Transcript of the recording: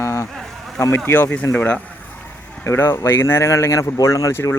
Committee ഓഫീസുണ്ട് ഇവിടെ. ഇവിടെ വൈകുന്നേരങ്ങളിൽ ഇങ്ങനെ ഫുട്ബോളെല്ലാം കളിച്ചിട്ട്.